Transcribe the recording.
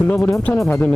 글로벌 협찬을 받으면.